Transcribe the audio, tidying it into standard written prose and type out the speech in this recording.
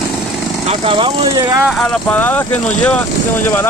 Acabamos de llegar a la parada que nos llevará.